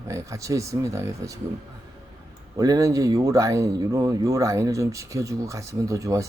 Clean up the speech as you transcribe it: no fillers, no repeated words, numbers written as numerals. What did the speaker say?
예, 갇혀 있습니다. 그래서 지금 원래는 이제 요 라인을 좀 지켜주고 갔으면 더 좋았을.